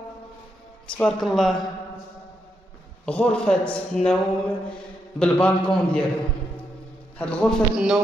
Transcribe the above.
تبارك الله غرفة النوم بالبالكون ديالها. هاد غرفة النوم.